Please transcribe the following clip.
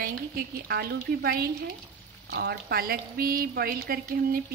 जाएंगे क्योंकि आलू भी बॉईल है और पालक भी बॉईल करके हमने।